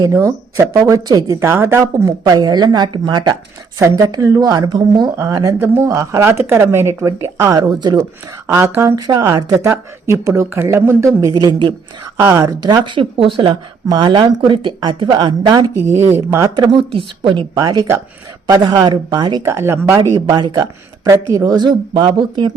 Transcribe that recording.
నేను చెప్పవచ్చేది దాదాపు 30 ఏళ్ల నాటి మాట. సంఘటనలు, అనుభవము, ఆనందము, ఆహ్లాదకరమైనటువంటి ఆ రోజులు, ఆకాంక్ష, ఆర్ద్రత ఇప్పుడు కళ్ల ముందు మెదిలింది. ఆ రుద్రాక్షి పూసల మాలాంకురితి అతివ అందానికి ఏ మాత్రమూ తీసిపోని బాలిక, 16 బాలిక, లంబాడీ బాలిక. ప్రతిరోజు బాబు.